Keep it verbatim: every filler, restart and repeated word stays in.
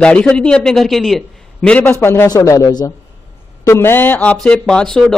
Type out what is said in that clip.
गाड़ी खरीदनी है अपने घर के लिए, मेरे पास पंद्रह सौ डॉलर्स है, तो मैं आपसे पाँच सौ।